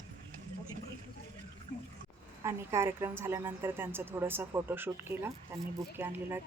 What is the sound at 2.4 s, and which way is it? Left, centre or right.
A woman's voice, centre.